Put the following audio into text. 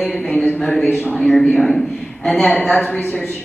Vein is motivational interviewing. And that's research.